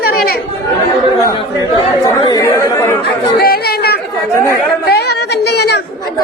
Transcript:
അറിയണേ. പേര് വേണ്ട, പേര് അറിയാതെ എന്ത് ചെയ്യാനാ?